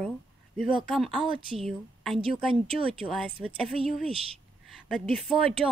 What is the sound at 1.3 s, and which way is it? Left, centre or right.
Speech, centre.